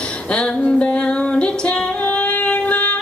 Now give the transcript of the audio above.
I'm bound to turn.